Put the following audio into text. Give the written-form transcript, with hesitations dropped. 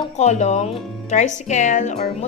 Kolong, tricycle, or